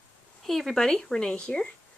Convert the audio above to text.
Hey everybody, Renee here.